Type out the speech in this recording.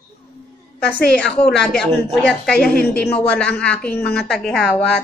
Kasi ako, lagi akong puyat, kaya hindi mawala ang aking mga tagihawat.